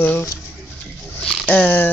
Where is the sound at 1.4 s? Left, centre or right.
Centre.